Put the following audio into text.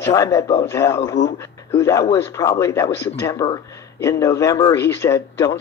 So I met Bones Howe, who that was September. In November, he said, "Don't